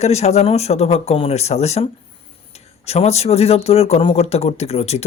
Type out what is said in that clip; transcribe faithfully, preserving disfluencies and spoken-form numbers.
সাজানো শতভাগ কমনের সাজেশন, সমাজসেবা অধিদপ্তরের কর্মকর্তা কর্তৃক রচিত।